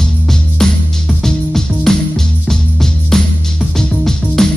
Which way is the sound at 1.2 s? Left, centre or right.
Centre.